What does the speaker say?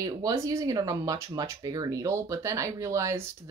I was using it on a much, much bigger needle, but then I realized